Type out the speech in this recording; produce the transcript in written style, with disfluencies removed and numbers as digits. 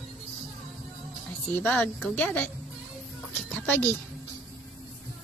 I see a bug. Go get it. Go get that buggy.